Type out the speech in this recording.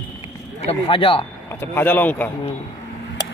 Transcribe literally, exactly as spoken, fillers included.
এটা ভাজা। আচ্ছা, ভাজা লঙ্কা। হুম।